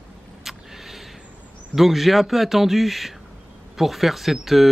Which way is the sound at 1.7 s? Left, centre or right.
Centre.